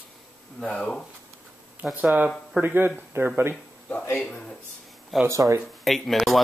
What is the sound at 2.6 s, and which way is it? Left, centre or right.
Speech, right.